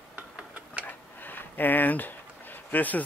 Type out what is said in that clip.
And this is